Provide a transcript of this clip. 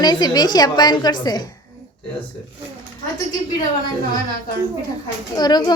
হয়েছে বেশি আপ্যায়ন করছে। ঠিক আছে। হয়তো কি পিঠা বানানো হয় না, কারণ পিঠা খাই। ওরকম।